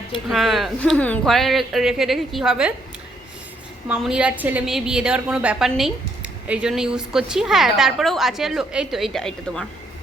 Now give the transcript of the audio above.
হ্যাঁ, ঘরে রেখে রেখে কি হবে, মামুনির আর ছেলে মেয়ে বিয়ে দেওয়ার কোনো ব্যাপার নেই, এই জন্য ইউজ করছি। হ্যাঁ, তারপরেও আছে এই তো, এইটা তোমার।